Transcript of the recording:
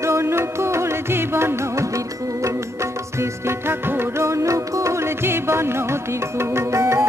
অনুকূল জীবন নদীর কূল, শ্রী শ্রী ঠাকুর অনুকূল জীবন নদীর কূল।